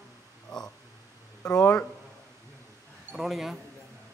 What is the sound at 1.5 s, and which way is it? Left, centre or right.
Speech, left.